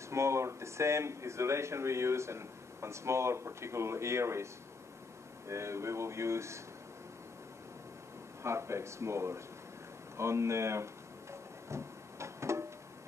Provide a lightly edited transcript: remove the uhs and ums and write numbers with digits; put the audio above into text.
Smaller, the same isolation we use, and on smaller particular areas we will use hot pack smaller. On.